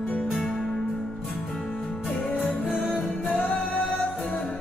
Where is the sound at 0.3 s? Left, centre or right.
Centre.